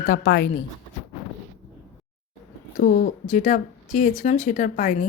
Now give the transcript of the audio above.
তা পাইনি। তো যেটা চেয়েছিলাম সেটা পাইনি।